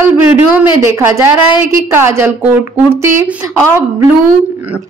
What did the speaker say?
Video में देखा जा रहा है कि काजल कोट कुर्ती और ब्लू।